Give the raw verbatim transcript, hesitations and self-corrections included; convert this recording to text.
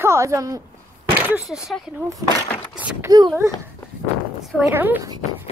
Because I'm just a second home from school. So I am.